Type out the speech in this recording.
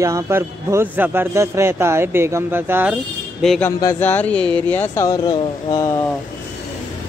यहाँ पर बहुत ज़बरदस्त रहता है बेगम बाज़ार ये एरियास और।